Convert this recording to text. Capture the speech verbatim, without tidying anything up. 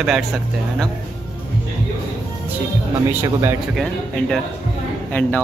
बैठ सकते हैं, है ना? ठीक है, मम्मी को बैठ चुके हैं and and now.